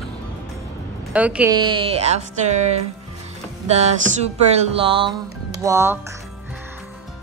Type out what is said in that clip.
Okay, after the super long walk,